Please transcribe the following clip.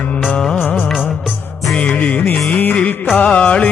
മിഴിനീരിൽ കാളി.